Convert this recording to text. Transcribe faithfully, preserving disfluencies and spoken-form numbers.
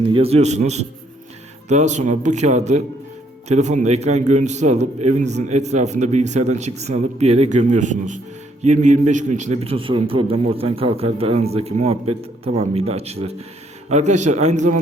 Yazıyorsunuz. Daha sonra bu kağıdı telefonla ekran görüntüsü alıp evinizin etrafında bilgisayardan çıktısını alıp bir yere gömüyorsunuz. yirmi yirmi beş gün içinde bütün sorun problem ortadan kalkar ve aranızdaki muhabbet tamamıyla açılır. Arkadaşlar aynı zamanda